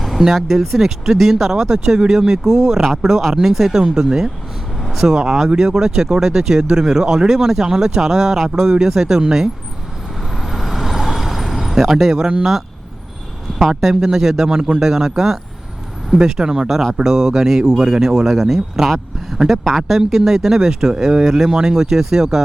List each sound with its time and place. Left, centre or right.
0.3 s speech: centre
10.3 s vehicle: centre
13.6 s speech: centre
19.9 s speech: centre